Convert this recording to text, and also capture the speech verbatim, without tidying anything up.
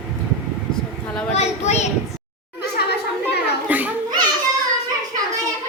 সব থালা বাটি। সবার সামনে দাঁড়াও। আমরা সবাই।